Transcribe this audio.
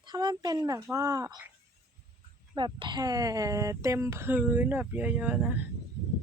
ถ้ามันเป็นแบบว่า แบบแผ่เต็มพื้นแบบเยอะๆนะ